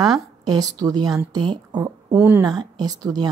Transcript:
A estudiante or una estudiante.